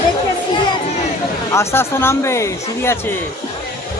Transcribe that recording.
আস্তে আস্তে নামবে, সিঁড়ি আছে।